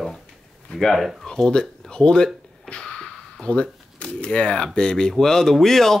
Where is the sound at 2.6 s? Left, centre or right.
Centre.